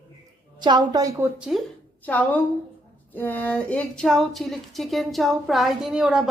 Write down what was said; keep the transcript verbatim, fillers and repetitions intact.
চাউটাই করছি। Chow, egg chow, chilli chicken chow প্রায় দিনই ওরা।